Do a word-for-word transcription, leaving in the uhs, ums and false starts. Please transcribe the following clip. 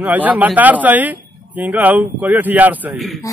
ऐसा मतार सही कि इनकर हउ करियठ यार सही।